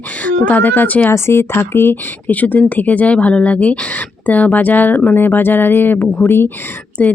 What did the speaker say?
তো তাদের কাছে আসি, থাকি, কিছুদিন থেকে যাই, ভালো লাগে। তা বাজার মানে বাজার আরে ঘুরি। তো।